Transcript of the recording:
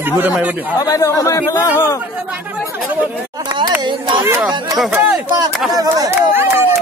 বিহুতে মাৰিব দিম। বাইদেউ, অকণমান এইফালে আহক।